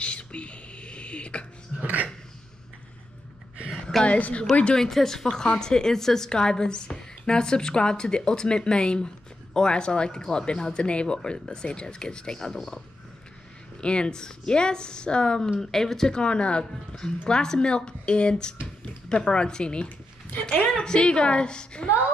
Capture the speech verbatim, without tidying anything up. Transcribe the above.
She's weak. Guys, we're doing this for content and subscribers. Now subscribe to the ultimate meme, or as I like to call it, Ben Hudson Ava, or the Sanchez Kids Take on the World. And yes, um, Ava took on a glass of milk and pepperoncini. And a See you guys. No.